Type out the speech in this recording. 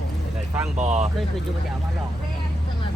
ได้ฟังบอ เคยคืออยู่มาเดี๋ยวมาหลอก